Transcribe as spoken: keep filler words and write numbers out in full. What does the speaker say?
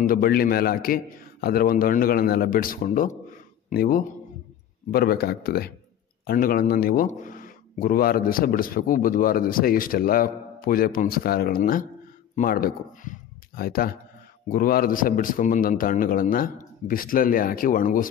ಒಂದು ಬಳ್ಳಿ ಮೇಲೆ ಹಾಕಿ ಅದರ ಒಂದು ಹಣ್ಣುಗಳನ್ನೆಲ್ಲ ಬಿಡಿಸ್ಕೊಂಡು ನೀವು ಬರಬೇಕಾಗ್ತದೆ. ಹಣ್ಣುಗಳನ್ನು ನೀವು ಗುರುವಾರ ದಿವಸ ಬಿಡಿಸ್ಬೇಕು, ಬುಧವಾರ ದಿವಸ ಇಷ್ಟೆಲ್ಲ ಪೂಜೆ ಪುನಸ್ಕಾರಗಳನ್ನು ಮಾಡಬೇಕು, ಆಯಿತಾ? ಗುರುವಾರ ದಿವಸ ಬಿಡಿಸ್ಕೊಂಬಂದಂಥ ಹಣ್ಣುಗಳನ್ನು ಬಿಸಿಲಲ್ಲಿ ಹಾಕಿ ಒಣಗಿಸ್.